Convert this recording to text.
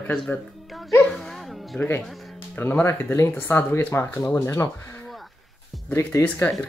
Kas, bet... Draugai, prenumeruokit, dalinkitės savo draugais mano kanalu, nežinau. Darykite viską ir.